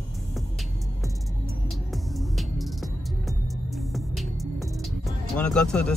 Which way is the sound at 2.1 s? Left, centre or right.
Centre.